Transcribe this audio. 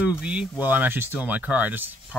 Movie. Well, I'm actually still in my car. I just